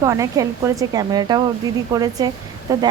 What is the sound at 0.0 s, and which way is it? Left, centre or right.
Speech, centre.